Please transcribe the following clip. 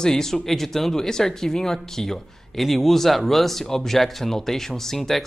Fazer isso editando esse arquivinho aqui, ó. Ele usa Rust Object Notation Syntax.